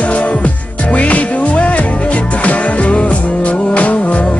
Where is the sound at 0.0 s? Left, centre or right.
Left.